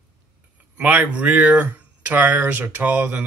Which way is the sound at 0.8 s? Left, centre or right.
Right.